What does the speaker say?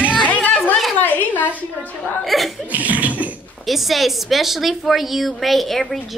I ain't got money like Enoch. She gonna chill out. It says, especially for you, may every